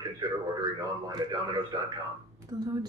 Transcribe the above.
Consider ordering online at Domino's.com.